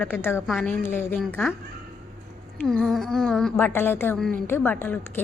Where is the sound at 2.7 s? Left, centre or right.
Centre.